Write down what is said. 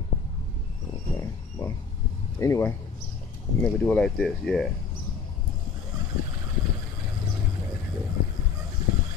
Okay, well, anyway, maybe do it like this, yeah.